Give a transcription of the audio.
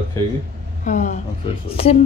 ଖାଇକି। ହଁ।